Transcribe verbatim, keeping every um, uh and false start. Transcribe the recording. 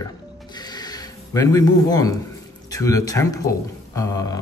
When we move on to the temple uh,